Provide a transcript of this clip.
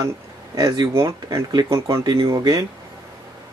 As you want, and click on continue again.